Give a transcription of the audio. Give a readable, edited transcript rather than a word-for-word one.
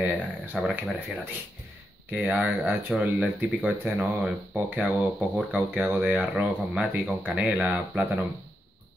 Sabrás que me refiero a ti. Que ha hecho el típico este, ¿no? El post que hago, post-workout que hago de arroz basmati con canela, plátano.